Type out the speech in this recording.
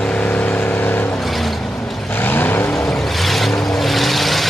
(no speech)